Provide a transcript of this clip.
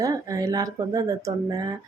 எல்லாருக்கும் வந்து அந்த தொன்னை.